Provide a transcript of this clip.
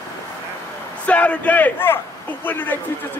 Saturday. Right. But when do they teach us